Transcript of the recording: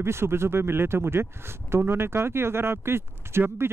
भी सुबह सुबह मिले थे मुझे, तो उन्होंने कहा कि अगर आपके जब भी।